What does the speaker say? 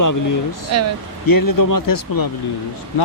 Bulabiliyoruz. Evet. Yerli domates bulabiliyoruz.